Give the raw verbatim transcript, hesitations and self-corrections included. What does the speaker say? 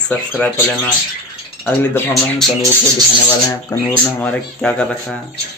Subscribe कर लेना। अगली दफ़ा में हम कनूर को दिखाने वाले हैं, कनूर ने हमारे क्या कर रखा है।